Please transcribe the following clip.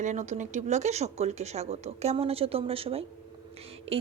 নতুন একটি ব্লগে সকলকে স্বাগত। কেমন আছো তোমরা সবাই? এই